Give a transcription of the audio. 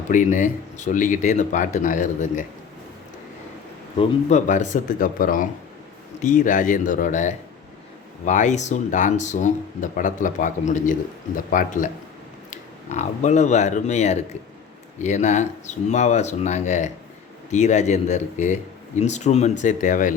அப்படின்னு சொல்லிக்கிட்டே இந்த பாட்டு நகருதுங்க. ரொம்ப வருஷத்துக்கு அப்புறம் டி ராஜேந்தரோட வாய்ஸும் டான்ஸும் இந்த படத்தில் பார்க்க முடிஞ்சுது. இந்த பாட்டில் அவ்வளவு அருமையாக இருக்குது. ஏன்னா சும்மாவா சொன்னாங்க, டி ராஜேந்தருக்கு இன்ஸ்ட்ருமெண்ட்ஸே தேவையில்லை.